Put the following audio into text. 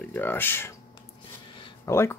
Gosh. I like